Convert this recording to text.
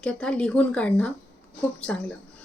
शक्यता लिहून काढणं खूप चांगलं.